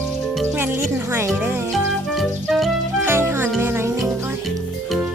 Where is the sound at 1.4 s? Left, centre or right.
Right.